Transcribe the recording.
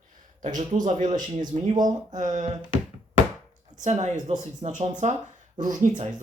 Także tu za wiele się nie zmieniło. Cena jest dosyć znacząca, różnica jest.